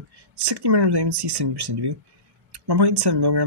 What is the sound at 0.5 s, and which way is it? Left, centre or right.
Speech, right.